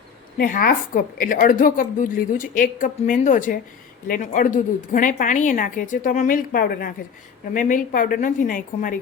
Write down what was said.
ને half cup એટલે અડધો કપ દૂધ લીધું છે. 1 કપ મેંદો છે એટલે એનું અડધું દૂધ. ઘણાય પાણીએ નાખે છે, તો આમાં મિલ્ક પાવડર નાખે છે, પણ મેં મિલ્ક પાવડર નથી નાખ્યો. મારી.